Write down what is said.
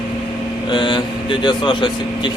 Дядя Саша.